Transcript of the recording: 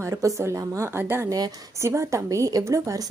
மறுப்பு சொல்லாமா? அதானே சிவா தம்பி எவ்வளோ வருஷம்.